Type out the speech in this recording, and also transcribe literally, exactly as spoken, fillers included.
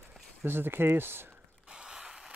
This is the case.